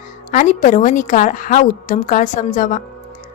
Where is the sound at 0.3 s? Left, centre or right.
Left.